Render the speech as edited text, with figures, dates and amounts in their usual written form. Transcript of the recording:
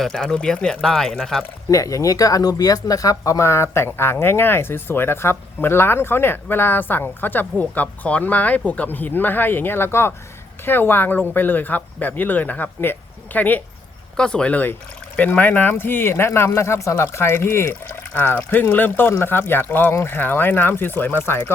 แต่อนูเบียสเนี่ยได้นะครับเนี่ยอย่างนี้ก็อนูเบียสนะครับเอามาแต่งอ่างง่ายๆ สวยๆนะครับเหมือนร้านเขาเนี่ยเวลาสั่งเขาจะผูกกับขอนไม้ผูกกับหินมาให้อย่างเงี้ยแล้วก็แค่วางลงไปเลยครับ แบบนี้เลยนะครับเนี่ยแค่นี้ ก็สวยเลย เป็นไม้น้ำที่แนะนำนะครับสำหรับใครที่ เพิ่งเริ่มต้นนะครับ อยากลองหาไม้น้ำสวยๆมาใส่ก็